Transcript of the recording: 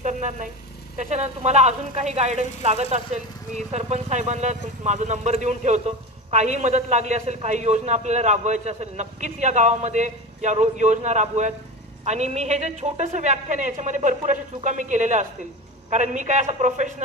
करणार नाही. त्याच्यानंतर तुम्हाला अजून काही गायडन्स लागत असेल, मी सरपंच साहेबांना माझा नंबर देऊन ठेवतो. काही मदत लागली असेल, काही योजना आपल्याला राबवायची असेल, नक्कीच या गावामध्ये या योजना राबवूयात. आणि मी हे जे छोटंसं व्याख्यान आहे, याच्यामध्ये भरपूर अशा चुका मी केलेल्या असतील, कारण मी काय असं प्रोफेशनल.